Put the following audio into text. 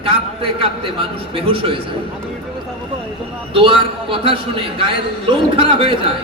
কাঁদতে কাঁদতে মানুষ বেহুশ হয়ে যায়, দোয়ার কথা শুনে গায়ের লোম খাড়া হয়ে যায়।